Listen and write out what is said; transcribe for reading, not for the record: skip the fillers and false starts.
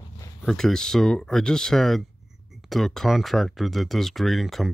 Okay, so I just had the contractor that does grading come